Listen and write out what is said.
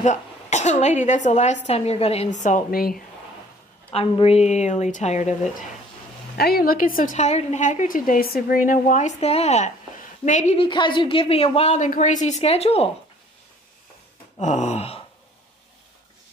Lady, that's the last time you're going to insult me. I'm really tired of it. Oh, you're looking so tired and haggard today, Sabrina. Why's that? Maybe because you give me a wild and crazy schedule. Oh.